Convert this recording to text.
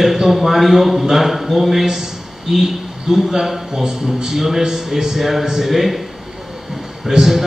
Alberto Mario Durán Gómez y Duca Construcciones SADCB presenta.